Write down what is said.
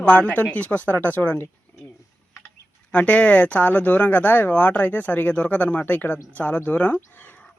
బాటిల్తో తీసుకొస్తారట చూడండి. అంటే చాలా దూరం కదా, వాటర్ అయితే సరిగా దొరకదనమాట ఇక్కడ, చాలా దూరం.